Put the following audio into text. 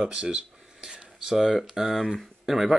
Purposes. So anyway, back.